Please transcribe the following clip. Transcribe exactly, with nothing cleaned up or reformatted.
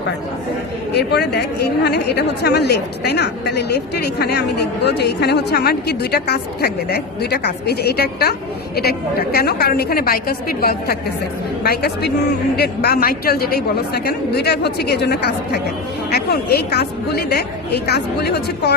Part. এরপরে দেখ, এইখানে এটা হচ্ছে আমার লেফট, তাই না? তাহলে লেফটের এখানে আমি দেখবো যে এখানে হচ্ছে আমার কি দুইটা কাস্প থাকবে। দেখ, দুইটা কাস্প, এই যে এটা একটা, এটা একটা। কেন? কারণ এখানে বাইকাসপিড ভালভ থাকতেছে। বাইকাসপিড বা মাইট্রাল যেটাই বলস না কেন, দুইটা হচ্ছে কি এর জন্য কাস্প থাকে। এখন এই কাস্পগুলি দেখ, এই কাস্পগুলি হচ্ছে।